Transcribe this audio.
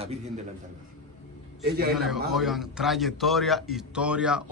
La Virgen de la Altagracia. Ella es la madre. Oigan, trayectoria, historia.